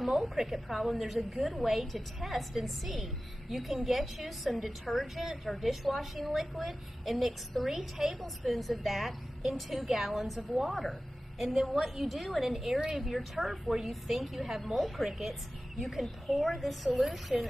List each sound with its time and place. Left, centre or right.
0.1 s a woman's voice: centre
8.2 s a woman's voice: centre
12.5 s a woman's voice: centre